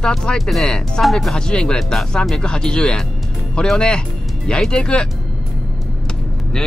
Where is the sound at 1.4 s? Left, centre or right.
Centre.